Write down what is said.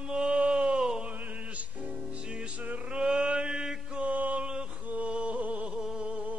Si cerrei kol.